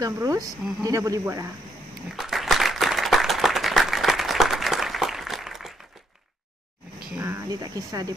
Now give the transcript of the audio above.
Berus, dia dah boleh buat lah. Dia tak kisah dia.